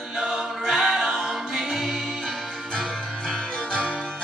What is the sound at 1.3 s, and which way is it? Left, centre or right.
Choir, centre.